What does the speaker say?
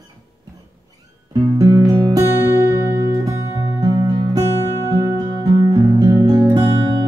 (no speech)